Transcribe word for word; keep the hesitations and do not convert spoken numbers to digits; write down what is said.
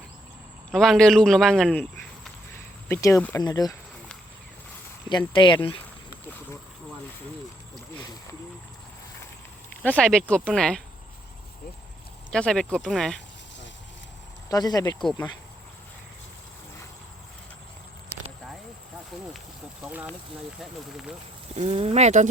ระวังเด้อลุงระวังเงิน ไปเจออันนั้นเด้อ ยันแตน กบกระโดดเมื่อวานตรงนี้กบอื่น แล้วใส่เบ็ดกบตรงไหน จะใส่เบ็ดกบตรงไหน ตอนที่ใส่เบ็ดกบมา ใจถ้าคนกบสองนาลึกในแทะลงไปเยอะ อืมไม่ตอน